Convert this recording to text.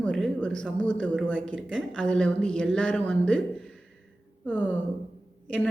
ஒரு சமூகத்தை உருவாக்கியிருக்கேன். அதில் வந்து எல்லோரும் வந்து என்ன.